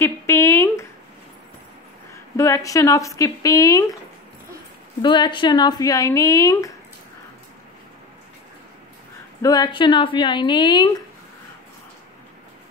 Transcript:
Skipping. Do action of skipping. Do action of yawning. Do action of yawning.